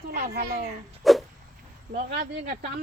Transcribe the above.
তোলা ভালো লগা দিয়ে টান।